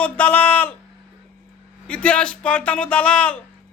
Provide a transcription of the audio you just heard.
দালাল, ইতিহাস পাল্টানো দালাল।